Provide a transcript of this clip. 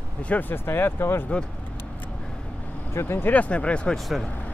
Еще все стоят, кого ждут. Что-то интересное происходит, что ли?